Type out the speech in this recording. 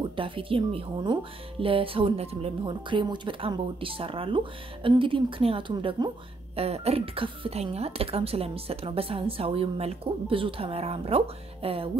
ፊት የሚሆኑ፣ ለሰውነትም ለሚሆኑ ክሬሞች በጣም በውድ ይሰራሉ። እንግዲህ ምክንያቱም ደግሞ እርድ ከፍተኛ ጥቅም ስለሚሰጥ ነው። በሳይንሳዊ መልኩ ብዙ ተመራምረው።